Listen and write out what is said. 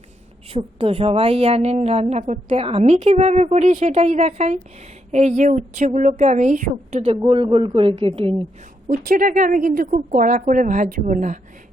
শুক্তো সবাই জানেন রান্না করতে, আমি কিভাবে করি সেটাই দেখাই। এই যে উচ্ছেগুলোকে আমি শুক্তোতে গোল গোল করে কেটে নিই। উচ্ছেটাকে আমি কিন্তু খুব কড়া করে ভাজবো না।